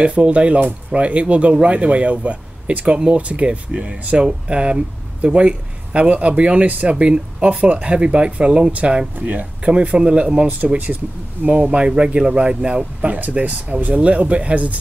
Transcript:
All day long, right? It will go right the way over. It's got more to give. Yeah. So the way I'll be honest, I've been off a heavy bike for a long time. Yeah. Coming from the Little Monster, which is more my regular ride now, back to this, I was a little bit hesitant.